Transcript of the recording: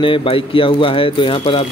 Bike किया हुआ है। तो यहाँ पर आप।